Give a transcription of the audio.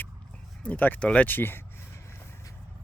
I tak to leci.